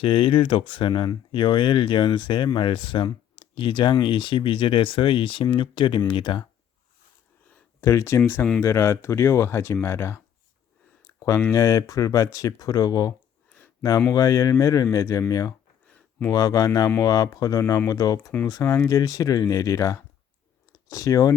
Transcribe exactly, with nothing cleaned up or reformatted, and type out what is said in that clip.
제일 독서는 요엘 예언서의 말씀 이 장 이십이 절에서 이십육 절입니다. 들짐승들아, 두려워하지 마라. 광야의 풀밭이 푸르고 나무가 열매를 맺으며 무화과 나무와 포도나무도 풍성한 결실을 내리라. 시온.